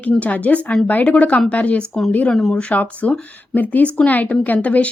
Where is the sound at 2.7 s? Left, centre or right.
Left.